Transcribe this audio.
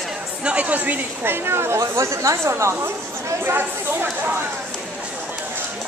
No, it was really cool. Was it nice or not? We had so much fun.